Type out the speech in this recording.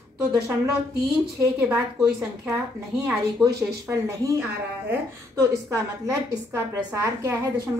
तो 0.36 के बाद कोई संख्या नहीं आ रही, कोई शेषफल नहीं आ रहा है, तो इसका मतलब इसका प्रसार क्या है?